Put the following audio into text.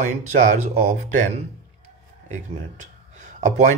Point charge of 10, एक minute, a point।